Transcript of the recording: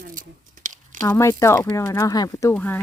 เอาไม้ตอกพี่น้องเนาะให้ประตูหา